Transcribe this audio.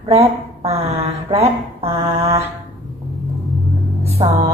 แรดป่าแรดป่า สอ